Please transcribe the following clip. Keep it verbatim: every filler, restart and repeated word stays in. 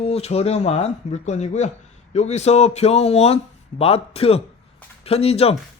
저렴한 물건이고요. 여기서 병원, 마트, 편의점.